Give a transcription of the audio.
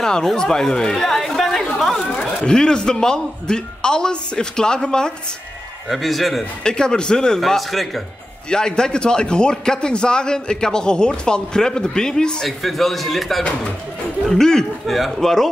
Aan ons, by the way. Ja, ik ben echt bang. Hier is de man die alles heeft klaargemaakt. Heb je zin in? Ik heb er zin in, maar... Ga je schrikken? Ja, ik denk het wel. Ik hoor kettingzagen. Ik heb al gehoord van kruipende baby's. Ik vind wel dat je licht uit moet doen. Nu? Ja. Waarom?